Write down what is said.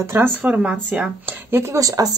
Transformacja jakiegoś